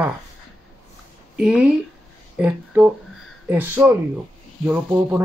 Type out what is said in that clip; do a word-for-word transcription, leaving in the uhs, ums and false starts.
Y esto es sólido. Yo lo puedo poner.